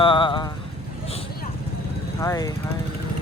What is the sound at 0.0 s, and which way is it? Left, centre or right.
Clip-clop, centre.